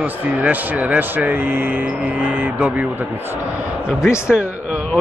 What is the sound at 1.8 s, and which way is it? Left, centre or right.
Speech, right.